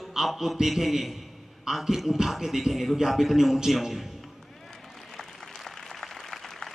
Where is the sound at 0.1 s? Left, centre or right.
Centre.